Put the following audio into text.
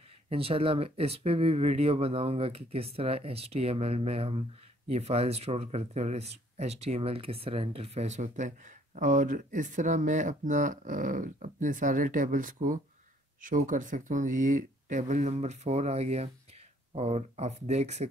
इंशाल्लाह मैं इस पे भी वीडियो बनाऊंगा कि किस तरह HTML में हम ये फ़ाइल स्टोर करते हैं और इस HTML किस तरह इंटरफेस होता है। और इस तरह मैं अपने सारे टेबल्स को शो कर सकता हूँ। ये टेबल नंबर 4 आ गया और आप देख सकते।